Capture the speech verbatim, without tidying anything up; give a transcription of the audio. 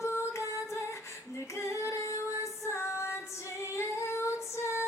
돼. 늘 그래왔어. 아지의.